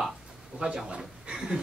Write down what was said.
我快讲完了。